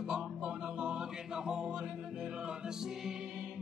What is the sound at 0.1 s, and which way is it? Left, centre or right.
Music, centre.